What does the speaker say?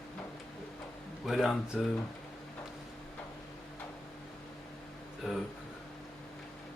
Вариант. Так.